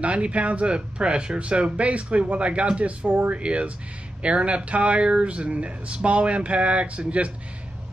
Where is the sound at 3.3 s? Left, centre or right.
Right.